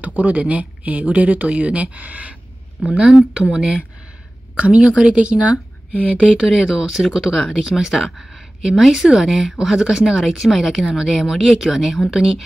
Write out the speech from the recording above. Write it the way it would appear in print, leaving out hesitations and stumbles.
ところでね、売れるというね、もうなんともね、神がかり的な、デイトレードをすることができました。枚数はね、お恥ずかしながら1枚だけなので、もう利益はね、本当に。